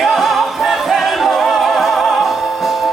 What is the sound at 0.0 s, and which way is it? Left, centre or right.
Music, centre.